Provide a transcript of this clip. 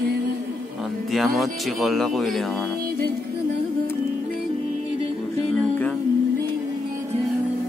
Diamant chexollar qo'yilgan mana. Ko'rishingiz mumkin.